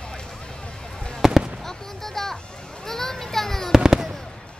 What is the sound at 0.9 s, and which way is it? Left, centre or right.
Fireworks, centre.